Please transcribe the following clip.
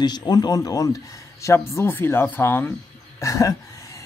Und, und, und. Ich habe so viel erfahren.